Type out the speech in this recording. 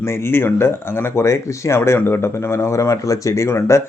നെല്ലിയുണ്ട്. അങ്ങനെ കുറേ കൃഷി അവിടെയുണ്ട് കേട്ടോ. പിന്നെ മനോഹരമായിട്ടുള്ള ചെടികളുണ്ട്.